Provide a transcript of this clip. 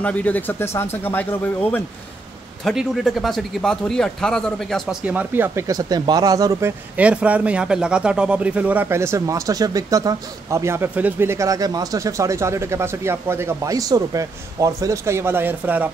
Video देख सकते हैं। सैमसंग का microwave oven 32 litre capacity की बात हो रही है, 18,000 रुपये के आसपास की MRP, आप पिक कर सकते हैं 12,000 रुपये। एयर फ्रायर में यहाँ पे लगातार top up refill हो रहा है। पहले सिर्फ मास्टर शेफ बिकता था, अब यहाँ पे फिलिप्स भी लेकर आ गए। Master chef 4.5 litre capacity आपको आ जाएगा 2200 रुपये और फिलिप्स का ये वाला एयर फ्रायर।